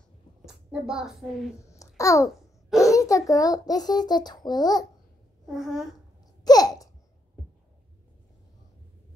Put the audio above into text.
The bathroom. Oh, this is the girl. This is the toilet. Uh-huh. Good.